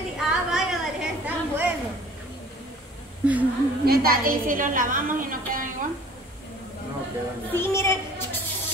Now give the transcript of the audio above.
Ah, vaya, Daniel, están buenos. ¿Qué tal? ¿Y si los lavamos y no quedan igual? No quedan. Sí, miren.